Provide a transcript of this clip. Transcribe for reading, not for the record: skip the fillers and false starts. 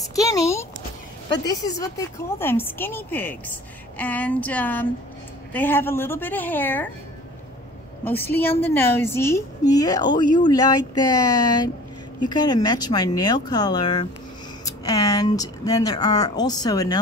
Skinny, but this is what they call them, skinny pigs. And they have a little bit of hair, mostly on the nosy. Yeah, oh, you like that. You kind of match my nail color. And then there are also another.